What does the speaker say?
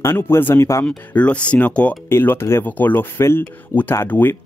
An nou pran zanmi pa m, lòt sin ankò e lòt rèv ankò lè w fè l, ou ta dwe.